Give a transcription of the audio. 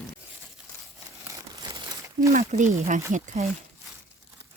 มันมักลี้ค่ะ เห็ดไข่